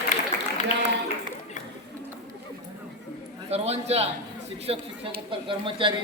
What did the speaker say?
या सर्वांच्या शिक्षक, शिक्षकेतर कर्मचारी.